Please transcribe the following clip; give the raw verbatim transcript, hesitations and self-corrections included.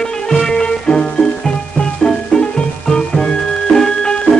(no speech)